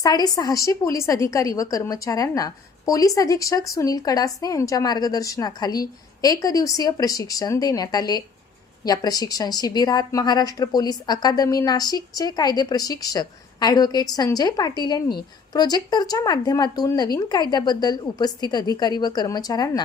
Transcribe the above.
650 police अधिकारी व कर्मचाऱ्यांना पोलीस अधीक्षक सुनील कडासने यांच्या मार्गदर्शनाखाली एकदिवसीय प्रशिक्षण देण्यात आले. या प्रशिक्षण शिबिरात महाराष्ट्र पोलीस अकादमी नाशिकचे कायदे प्रशिक्षक ॲडव्होकेट संजय पाटील यांनी प्रोजेक्टरच्या माध्यमातून नवीन कायद्याबद्दल उपस्थित अधिकारी व कर्मचाऱ्यांना.